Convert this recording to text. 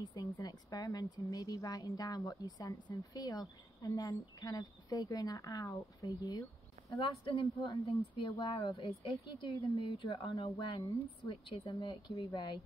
These things and experimenting, maybe writing down what you sense and feel, and then kind of figuring that out for you. The last and important thing to be aware of is if you do the mudra on a Wednes, which is a Mercury ray,